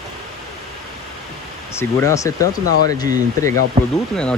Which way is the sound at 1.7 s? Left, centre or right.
Centre.